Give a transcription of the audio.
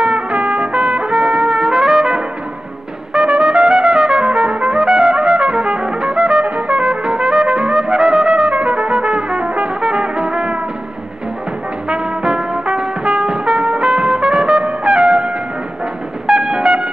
(no speech)